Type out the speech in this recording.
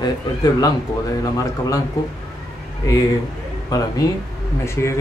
Es de Blanco, de la marca Blanco. Para mí me sigue.